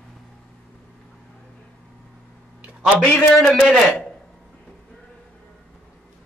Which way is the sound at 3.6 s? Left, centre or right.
Centre.